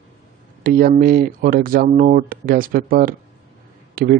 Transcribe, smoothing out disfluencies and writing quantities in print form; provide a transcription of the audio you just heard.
TMA और exam note, gas paper की।